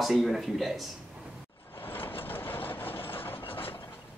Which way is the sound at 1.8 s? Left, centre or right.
Left.